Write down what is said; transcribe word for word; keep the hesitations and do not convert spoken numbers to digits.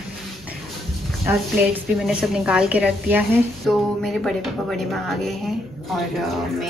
और प्लेट्स भी मैंने सब निकाल के रख दिया है। तो मेरे बड़े पापा बड़े माँ आ गए हैं और मैं।